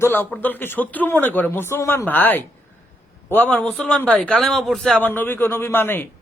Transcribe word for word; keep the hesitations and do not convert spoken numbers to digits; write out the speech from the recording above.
দল অপর দলকে শত্রু মনে করে। মুসলমান ভাই, ও আমার মুসলমান ভাই, কালেমা পড়ছে, আমার নবীকে নবী মানে।